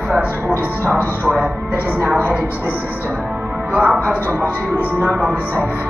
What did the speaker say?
First Order Star Destroyer that is now headed to this system. Your outpost on Batuu is no longer safe.